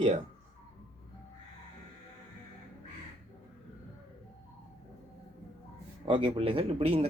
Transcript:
okay பிள்ளைகள், இப்படி இந்த